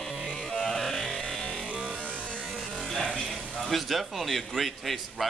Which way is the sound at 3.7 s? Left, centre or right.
Centre.